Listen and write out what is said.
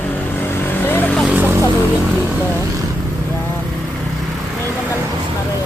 Meron pang isang saluyot dito. Ayan. May nanalbos na rin.